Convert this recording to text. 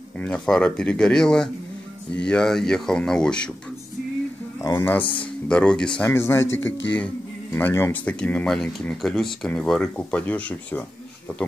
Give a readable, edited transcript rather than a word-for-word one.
У меня фара перегорела, и я ехал на ощупь. А у нас дороги, сами знаете какие. На нем с такими маленькими колесиками в арык упадешь и все. Потом.